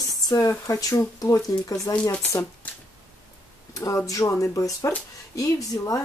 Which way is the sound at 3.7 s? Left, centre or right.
Left.